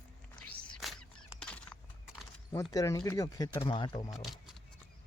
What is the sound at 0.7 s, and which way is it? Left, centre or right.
Horse, centre.